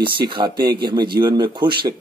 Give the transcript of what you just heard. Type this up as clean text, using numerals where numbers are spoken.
ये सिखाते हैं कि हमें जीवन में खुश।